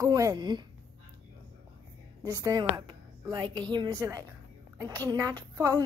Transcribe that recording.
Gwen. Just standing up like a human is like, I cannot fall.